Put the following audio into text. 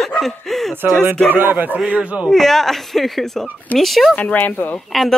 That's how I learned to drive at 3 years old. Yeah, 3 years old. Mishu? And Rambo. And the